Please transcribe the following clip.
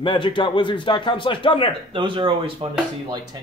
Magic.wizards.com/Dumner. Those are always fun to see, like 10